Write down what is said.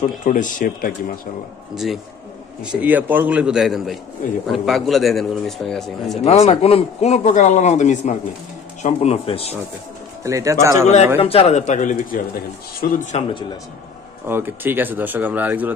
ঠোঁটের শেপটা কি মাশাআল্লাহ। জি, ইয়া পরগুলো একটু দেখাই দেন ভাই, মানে পাকগুলো দেখাই দেন, কোনো মিসমার্ক আছে কিনা। না না, কোনো প্রকার আল্লাহর রহমতে মিসমার্ক নেই, সম্পূর্ণ ফ্রেশ। ওকে, তাহলে এটা 4000 একদম 4000 টাকা হলে বিক্রি হবে। দেখেন শুধু সামনে চলে আসে। ওকে, ঠিক আছে দর্শক, আমরা আরেক জোড়া।